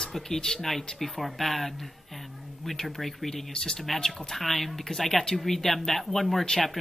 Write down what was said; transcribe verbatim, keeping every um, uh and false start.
Book each night before bed, and winter break reading is just a magical time because I got to read them that one more chapter.